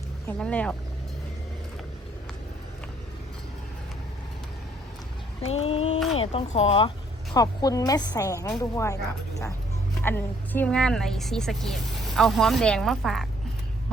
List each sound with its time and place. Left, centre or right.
0.3 s speech: centre
5.4 s a sound: centre
6.1 s a woman's voice: centre